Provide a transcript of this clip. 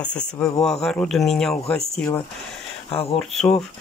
Со своего огорода меня угостила огурцов.